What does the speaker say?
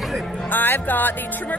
I've got the Trimmer.